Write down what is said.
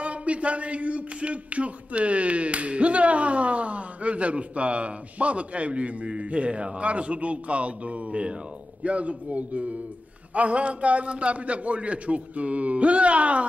Bir tane yüksük çıktı. Hıda! Özer Usta balık evliymiş. Ya. Karısı dul kaldı. Ya. Yazık oldu. Aha karnında bir de kolye çıktı. Hıda!